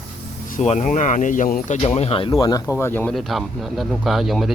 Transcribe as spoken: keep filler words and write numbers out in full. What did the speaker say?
ส่วนข้างหน้าเนี่ยยังก็ยังไม่หายรั่วนะ เพราะว่ายังไม่ได้ทำนะท่านลูกค้ายังไม่ได้